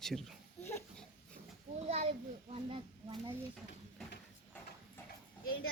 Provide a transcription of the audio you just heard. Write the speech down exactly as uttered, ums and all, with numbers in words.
పూలు కాదు, ఇప్పుడు వంద వందలు చేస్తాం. ఏంటి?